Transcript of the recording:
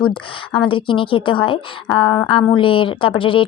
দুধ আমাদের কিনে খেতে হয়, আমুলের, তারপরে রেড।